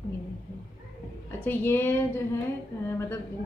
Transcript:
ये देखिए। अच्छा, ये जो है मतलब।